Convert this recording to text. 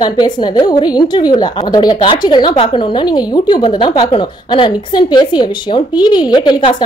பேசினது ஒரு இன்டர்வியூல. அதோடைய காட்சிகள்லாம் பார்க்கணும்னா நீங்க யூடியூப் வந்து தான் பார்க்கணும். ஆனா நிக்சன் பேசிய விஷயம் டிவிலேயே டெலிகாஸ்ட்.